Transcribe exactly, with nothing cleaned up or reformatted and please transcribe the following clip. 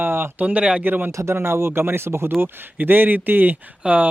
ತೊಂದರೆ ಆಗಿರುವಂಥದ್ದನ್ನು ನಾವು ಗಮನಿಸಬಹುದು. ಇದೇ ರೀತಿ.